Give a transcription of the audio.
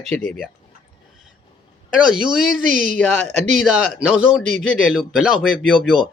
ဖြစ်တယ်ဗျ။အဲ့တော့ UEC ကအတီသာနောက်ဆုံးအတီဖြစ်တယ်လို့ဘယ်လောက်ပဲပြောပြော။